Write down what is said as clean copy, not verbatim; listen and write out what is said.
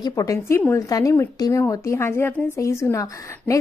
की पोटेंसी मुल्तानी मिट्टी में होती है। हाँ जी, आपने सही सुना। नेक्स्ट।